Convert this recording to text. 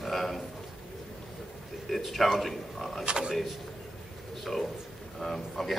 It's challenging on some days. So on behalf